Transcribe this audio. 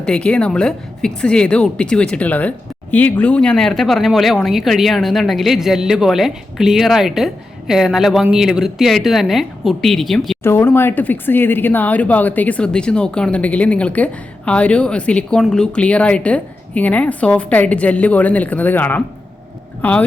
നമ്മൾ ഫിക്സ് ചെയ്ത് ഒട്ടിച്ച് വെച്ചിട്ടുള്ളത്. ഈ ഗ്ലൂ ഞാൻ നേരത്തെ പറഞ്ഞ പോലെ ഉണങ്ങി കഴിയുകയാണെന്നുണ്ടെങ്കിൽ ജെല്ല് പോലെ ക്ലിയറായിട്ട് നല്ല ഭംഗിയിൽ വൃത്തിയായിട്ട് തന്നെ ഒട്ടിയിരിക്കും. സ്റ്റോണുമായിട്ട് ഫിക്സ് ചെയ്തിരിക്കുന്ന ആ ഒരു ഭാഗത്തേക്ക് ശ്രദ്ധിച്ച് നോക്കുകയാണെന്നുണ്ടെങ്കിൽ നിങ്ങൾക്ക് ആ ഒരു സിലിക്കോൺ ഗ്ലൂ ക്ലിയറായിട്ട് ഇങ്ങനെ സോഫ്റ്റായിട്ട് ജെല്ല് പോലെ നിൽക്കുന്നത് കാണാം. ആ ഒരു